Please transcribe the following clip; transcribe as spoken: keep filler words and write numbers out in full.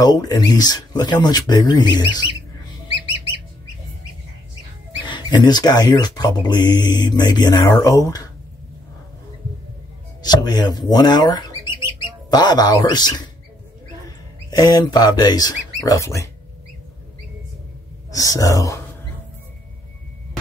Old, and he's, look how much bigger he is. And this guy here is probably maybe an hour old. So we have one hour, five hours, and five days, roughly. So.